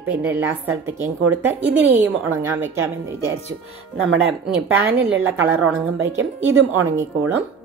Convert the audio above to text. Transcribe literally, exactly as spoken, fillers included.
Paint എല്ലാ സ്ഥലത്തേക്കും കൊടുത്ത് ഇതിനെയും ഉണങ്ങാൻ വെക്കാമെന്ന് വിചാരിച്ചു. നമ്മുടെ പാനിലുള്ള കളർ ഉണങ്ങുമ്പോഴേക്കും ഇതും ഉണങ്ങിക്കോളും.